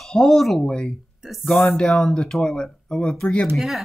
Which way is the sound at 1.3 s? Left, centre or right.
Centre.